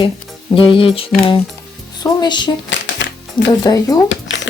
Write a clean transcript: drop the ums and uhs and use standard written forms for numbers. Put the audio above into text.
Яєчної суміші додаю.